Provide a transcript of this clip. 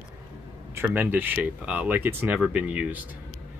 Tremendous shape, like it's never been used.